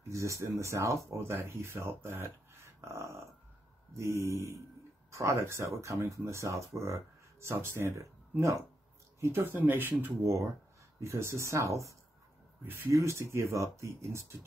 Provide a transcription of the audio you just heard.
existed in the South, or that he felt that the products that were coming from the South were substandard. No, he took the nation to war because the South refused to give up the